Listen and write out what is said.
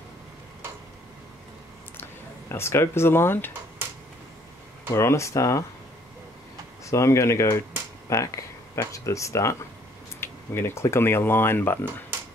Our scope is aligned. We're on a star. So I'm going to go back to the start. I'm going to click on the align button.